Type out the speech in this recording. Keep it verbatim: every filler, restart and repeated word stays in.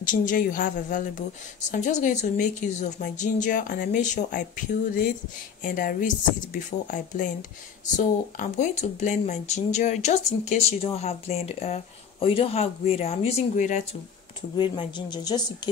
Ginger you have available. So I'm just going to make use of my ginger, and I make sure I peeled it and I rinse it before I blend. So I'm going to blend my ginger just in case you don't have blender or you don't have grater. I'm using grater to to grate my ginger just in case.